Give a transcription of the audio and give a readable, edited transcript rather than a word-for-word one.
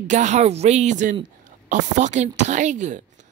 Got her raising a fucking tiger.